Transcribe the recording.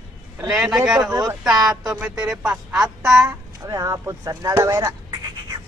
Plane अगर होता तो मैं तेरे पास आता। अबे हाँ पुत सन्नाटा वगैरह।